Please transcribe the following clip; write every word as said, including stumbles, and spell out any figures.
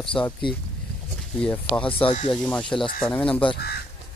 साहब की, ये फ़हद साहब की आ गई माशाल्लाह सतानवे नंबर।